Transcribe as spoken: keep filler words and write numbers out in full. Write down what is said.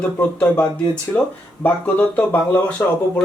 প্রত্যয় বাদ দিয়েছিল। বাক্যতত্ত্ব বাংলা ভাষার অপপ্রয়োগ।